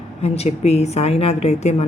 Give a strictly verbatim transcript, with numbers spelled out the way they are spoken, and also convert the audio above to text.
అని చెప్పి సాయినాథుడైతే మన.